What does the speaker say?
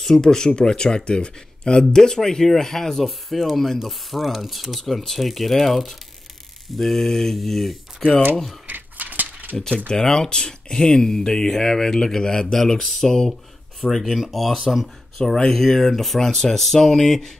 Super, super attractive. This right here has a film in the front. Let's go and take it out. There you go. Take that out. And there you have it. Look at that. That looks so freaking awesome. So right here in the front says Sony.